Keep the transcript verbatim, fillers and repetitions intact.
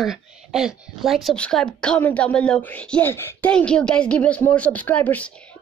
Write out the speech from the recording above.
And like, subscribe, comment down below. Yes, thank you guys. Give us more subscribers.